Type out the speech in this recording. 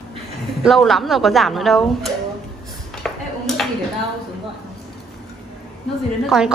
Lâu lắm rồi có giảm nữa đâu. Em uống nước gì để tao xuống gọi? Nước gì đến nước? Còn.